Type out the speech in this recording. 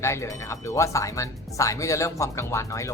ได้เลยนะครับ หรือว่าสายมันจะเริ่มความกังวานน้อยลง